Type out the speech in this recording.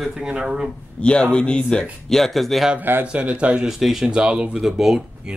Thing in our room. Yeah, we need that. Yeah, because they have hand sanitizer stations all over the boat.